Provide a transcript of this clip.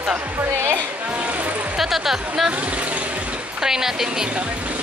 To. Na. Try natin dito.